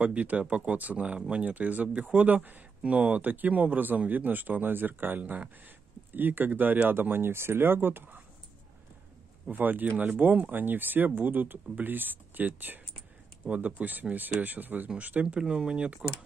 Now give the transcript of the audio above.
Побитая, покоцанная монета из обихода, но таким образом видно, что она зеркальная. И когда рядом они все лягут в один альбом, они все будут блестеть. Вот, допустим, если я сейчас возьму штемпельную монетку.